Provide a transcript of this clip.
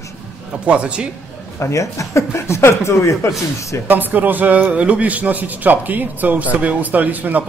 A płacę ci? A nie? Żartuję, oczywiście. Tam skoro, że lubisz nosić czapki, co już sobie ustaliliśmy na